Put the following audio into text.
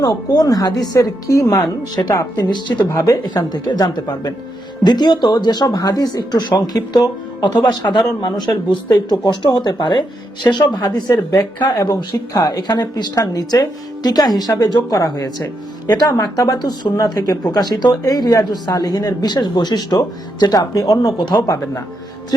কোন হাদিসের কি মান সেটা আপনি নিশ্চিতভাবে এখান থেকে জানতে পারবেন। দ্বিতীয়ত, যেসব হাদিস একটু সংক্ষিপ্ত অথবা সাধারণ মানুষের বুঝতে একটু কষ্ট হতে পারে, সেসব হাদিসের ব্যাখ্যা এবং শিক্ষা এখানে পৃষ্ঠার নিচে টিকা হিসাবে যোগ করা হয়েছে। এটা মাকতাবাতুস সুন্নাহ থেকে প্রকাশিত এই রিয়াজুস সালেহিনের বিশেষ বৈশিষ্ট্য, যেটা আপনি অন্য কোথাও পাবেন না।